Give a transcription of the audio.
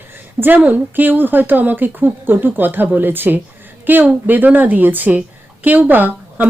যেমন কেউ হয়তো আমাকে খুব কটু কথা বলেছে, কেউ বেদনা দিয়েছে, কেউ বা।